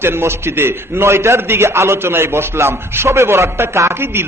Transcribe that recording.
মসজিদে 9টার দিকে আলোচনায় বসলাম, শবে বরাতটা কাকে দিল?